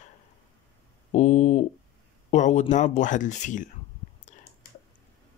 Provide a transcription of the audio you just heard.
وعوضنا بواحد ال fil.